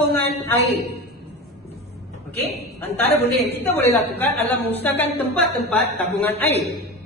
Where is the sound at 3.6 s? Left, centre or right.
Centre.